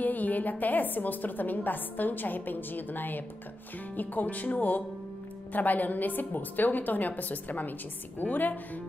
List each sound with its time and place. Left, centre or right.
0.0 s a woman's voice: left